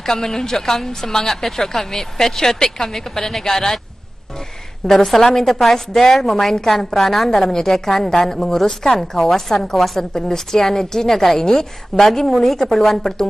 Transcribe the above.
Akan menunjukkan semangat patriotik kami kepada negara. Darussalam Enterprise DARE memainkan peranan dalam menyediakan dan menguruskan kawasan-kawasan perindustrian di negara ini bagi memenuhi keperluan pertumbuhan.